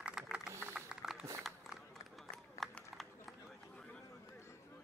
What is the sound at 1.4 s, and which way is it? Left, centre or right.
Run, centre.